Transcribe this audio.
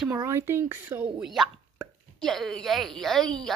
Tomorrow, I think. So yeah. Yeah.